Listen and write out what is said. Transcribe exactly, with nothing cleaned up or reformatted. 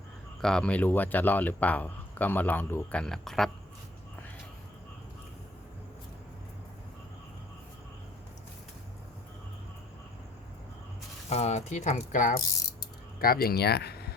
ก็ไม่รู้ว่าจะรอดหรือเปล่า ก็มาลองดูกันนะครับ ที่ทำกราฟ กราฟอย่างเงี้ย